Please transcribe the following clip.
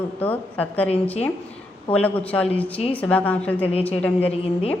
తో సత్కరించి పూల గుచ్చాలు ఇచ్చి శుభాకాంక్షలు తెలియచేయడం జరిగింది.